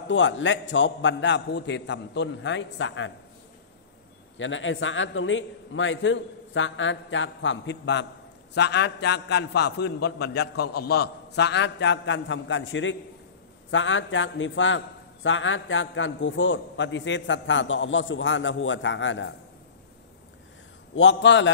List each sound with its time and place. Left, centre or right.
0.1 s a man's voice: left
4.4 s a man's voice: left
20.9 s a man's voice: left